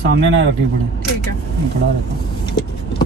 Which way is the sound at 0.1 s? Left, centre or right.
Right.